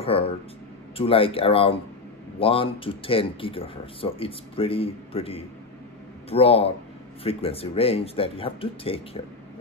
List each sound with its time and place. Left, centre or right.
0.1 s speech: centre